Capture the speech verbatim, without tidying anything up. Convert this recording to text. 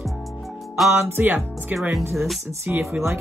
Um, so yeah, let's get right into this and see if we like